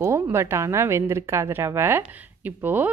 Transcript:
But ஆனால் வெந்திருக்காது ரவை. இப்போது.